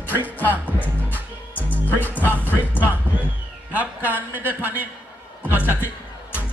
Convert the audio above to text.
Bring back, bring back, bring back. Popcaan me the panny, no chatty.